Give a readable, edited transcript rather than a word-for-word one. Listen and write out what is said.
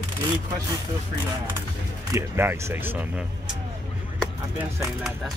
Any questions, feel free to ask. Yeah, now you say something, huh? I've been saying that. That's